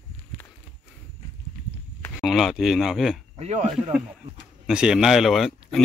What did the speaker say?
Hong la ti nau hi. Na sem nai lo a.